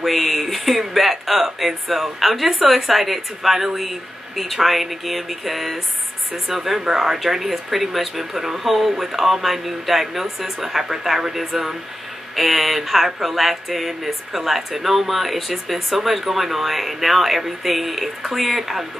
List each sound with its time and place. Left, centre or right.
0.0 s speech: centre
6.8 s speech: centre
7.2 s speech: centre